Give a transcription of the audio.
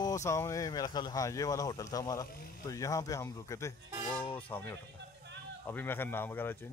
वो सामने मेरा ख्याल, हाँ ये वाला होटल था हमारा, तो यहाँ पे हम रुके थे, वो सामने होटल था। अभी मेरा ख्याल नाम वगैरह चेंज।